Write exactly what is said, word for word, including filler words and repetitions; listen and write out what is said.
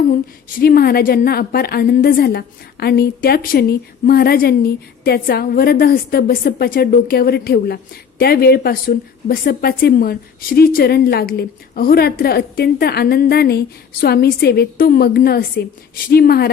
पाहून श्री महाराजांना अपार आनंद झाला आणि त्या क्षणी महाराजांनी त्याचा वरदहस्त बसप्पाच्या डोक्यावर ठेवला. त्या वेळपासून बसप्पाचे मन श्रीचरण लागले. अहोरात्र अत्यंत आनंदाने स्वामी सेवेत तो मग्न असे. श्री महाराज.